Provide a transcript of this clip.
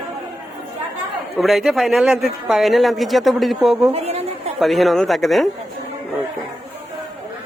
ఇప్పుడైతే ఫైనల్ ఎంతకి ఇచ్చేస్తావు ఇప్పుడు ఇది పోగు? 1500 తగ్గదే. ఓకే.